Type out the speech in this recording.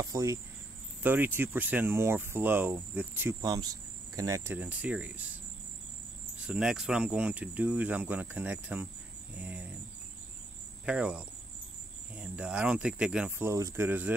Roughly 32% more flow with two pumps connected in series. So next what I'm going to do is I'm going to connect them in parallel. And I don't think they're going to flow as good as this.